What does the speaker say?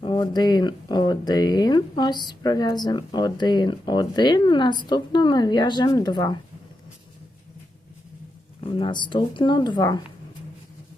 1, 1, ось пров'язуємо 1, 1, наступну ми в'яжемо 2. В наступну 2.